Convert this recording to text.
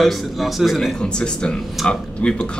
Posted last, isn't it? Inconsistent. We've become.